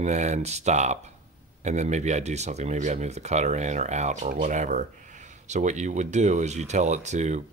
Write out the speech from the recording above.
And then stop. And then maybe I do something. Maybe I move the cutter in or out or whatever. So what you would do is you tell it to